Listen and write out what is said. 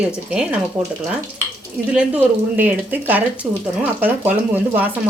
வச்சுருக்கேன், நம்ம போட்டுக்கலாம். இதுலேருந்து ஒரு உருண்டையை எடுத்து கரைச்சி ஊற்றணும். அப்போ தான் குழம்பு வந்து வாசமாக.